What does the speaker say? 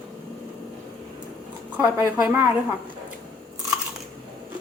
คอยไปคอยมาด้วยค่ะ